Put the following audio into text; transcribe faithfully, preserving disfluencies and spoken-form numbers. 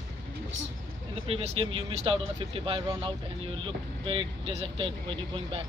In the previous game, you missed out on a fifty-five run out and you looked very dejected when you're going back.